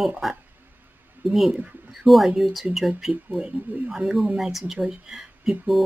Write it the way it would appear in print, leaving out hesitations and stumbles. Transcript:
I mean, who are you to judge people anyway? I mean, who am I to judge people?